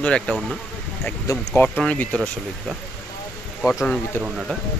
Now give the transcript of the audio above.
সুন্দর একটা ওড়না, একদম কটনের ভিতরে আসলে এগুলো কটনের ভিতরে ওড়নাটা।